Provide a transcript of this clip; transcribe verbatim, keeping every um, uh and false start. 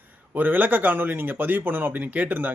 ஒரு விளக்க காணொலி நீங்கள் பதிவு பண்ணணும் அப்படின்னு கேட்டிருந்தாங்க.